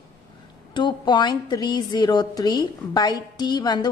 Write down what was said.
2.303 by T வந்து.